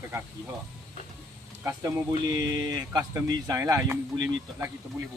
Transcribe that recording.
Kaki ha. Customer boleh custom design lah, yang boleh minta lah, kita boleh.